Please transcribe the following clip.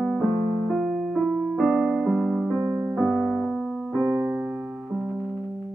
(no speech)